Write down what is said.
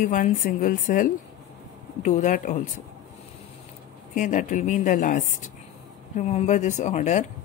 One single cell, do that also. Okay, that will be in the last. Remember this order.